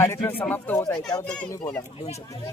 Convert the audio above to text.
कार्यक्रम समाप्त होत आहे, त्याबद्दल तुम्ही बोला दोन शब्द.